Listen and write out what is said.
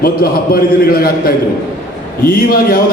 ಮೊದಲು ಹಬ್ಬ ಹರಿದಿನಗಳಿಗೆ ಆಗ್ತಾ ಇದ್ರು. ಇವಾಗ ಯಾವ್ದು.